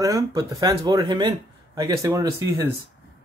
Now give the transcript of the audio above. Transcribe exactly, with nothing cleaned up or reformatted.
Him, but the fans voted him in. I guess they wanted to see his.